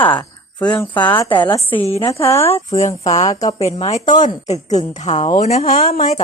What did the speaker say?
เฟื่องฟ้าแต่ละสีนะคะ เฟื่องฟ้าก็เป็นไม้ต้นตึกกึ่งเถานะคะ ไม้